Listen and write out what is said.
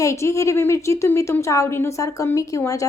घ्यायची. हिरवी मिरची तुम्ही तुमच्या आवडीनुसार कमी किंवा जास्त.